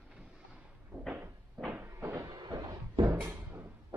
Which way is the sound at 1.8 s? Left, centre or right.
Right.